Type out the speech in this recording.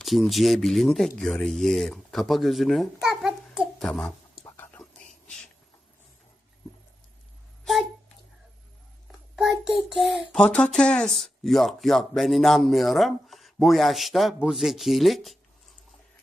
İkinciye bilin de göreyim. Kapa gözünü. Kapattım. Tamam. Bakalım neymiş. Patates. Patates. Yok yok, ben inanmıyorum. Bu yaşta bu zekilik.